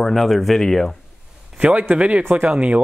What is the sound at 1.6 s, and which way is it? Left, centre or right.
A man's voice, right.